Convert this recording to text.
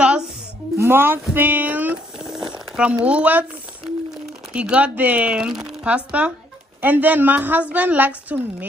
More things from Woolworths. He got the pasta. And then my husband likes to make.